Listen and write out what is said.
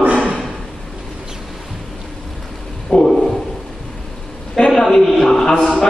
Poi, per la verità,